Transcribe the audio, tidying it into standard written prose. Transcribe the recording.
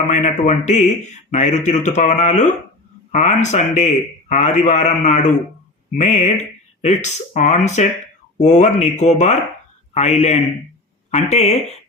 బలమైనటువంటి నైరుతి ఋతుపవనాలు ఆన్ సండే ఆదివారం నాడు made its onset over Nicobar Island. అంటే